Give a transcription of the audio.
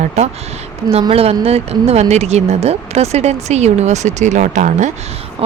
കേട്ടോ. അപ്പം നമ്മൾ ഇന്ന് വന്നിരിക്കുന്നത് പ്രസിഡൻസി യൂണിവേഴ്സിറ്റിയിലോട്ടാണ്.